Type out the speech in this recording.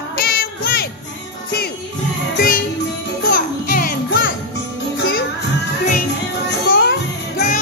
And 1, 2, 3, 4, and 1, 2, 3, 4. Girl.